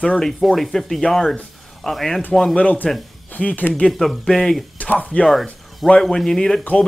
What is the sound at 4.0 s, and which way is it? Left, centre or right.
Speech, centre.